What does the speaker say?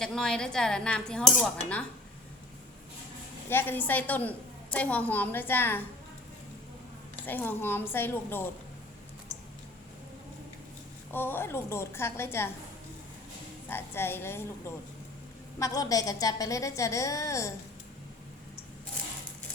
จักหน่อยเด้อจ้าน้ำที่เฮาลวกอ่ะเนาะ ยายก็สิใส่ต้นใส่หัวหอมเด้อจ้า ใส่หัวหอมใส่ลูกโดด โอ้ยลูกโดดคักเลยจ้า สะใจเลยลูกโดด มักรสใดก็จัดไปเลยเด้อจ้าเด้อ